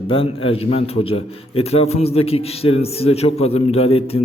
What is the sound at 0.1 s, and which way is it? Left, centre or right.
A man's voice, left.